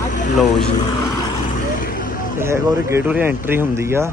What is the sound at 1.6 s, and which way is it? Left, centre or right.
Vehicle, centre.